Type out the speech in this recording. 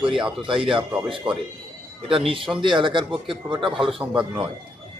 আততায়ীরা প্রবেশ করে, এটা নিঃসন্দেহে এলাকার পক্ষে খুব একটা ভালো সংবাদ নয়।